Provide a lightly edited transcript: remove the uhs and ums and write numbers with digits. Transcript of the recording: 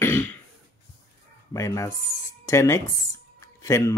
Minus 10x, then.